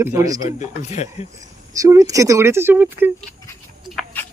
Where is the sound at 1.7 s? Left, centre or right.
Centre.